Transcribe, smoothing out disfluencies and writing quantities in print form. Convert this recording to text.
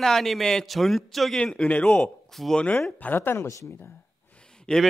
하나님의 전적인 은혜로 구원을 받았다는 것입니다.